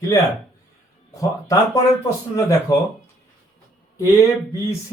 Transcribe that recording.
Clear? তারপরের প্রশ্নটা দেখো, ABC।